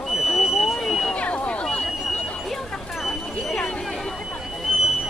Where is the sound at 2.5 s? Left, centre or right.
Centre.